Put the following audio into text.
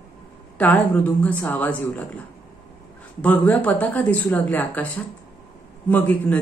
टाळ मृदुंगाचा आवाज येऊ लागला. भगव्या पताका दिसू लागल्या आकाशात. मग एक नदी.